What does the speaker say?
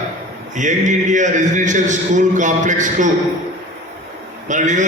Young India residential school కాంప్లెక్స్కు మన.